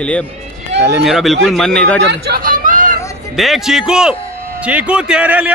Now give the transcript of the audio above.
लिए पहले मेरा बिल्कुल मन नहीं था जब देख चीकू, चीकू तेरे लिए।